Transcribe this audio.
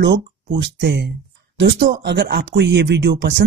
लोग पूछते हैं। दोस्तों, अगर आपको ये वीडियो पसंद